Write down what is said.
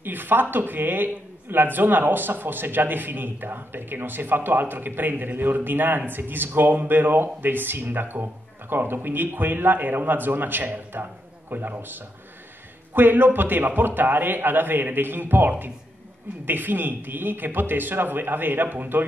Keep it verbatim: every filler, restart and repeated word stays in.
Il fatto che la zona rossa fosse già definita, perché non si è fatto altro che prendere le ordinanze di sgombero del sindaco, d'accordo? Quindi quella era una zona certa, quella rossa. Quello poteva portare ad avere degli importi definiti che potessero avere appunto.